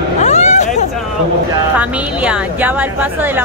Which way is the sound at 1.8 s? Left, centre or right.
Centre.